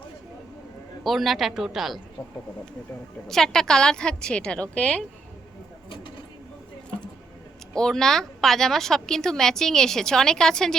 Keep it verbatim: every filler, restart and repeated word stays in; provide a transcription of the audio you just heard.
ওড়নাটা টোটাল। চারটা কালার, এটা আরেকটা কালার। চারটা কালার থাকছে এটার। ওকে, ওড়না, পাজামা সব কিন্তু ম্যাচিং এসেছে। অনেকে আছেন যে।